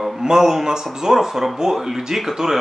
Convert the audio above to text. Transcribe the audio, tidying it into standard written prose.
Мало у нас обзоров людей, которые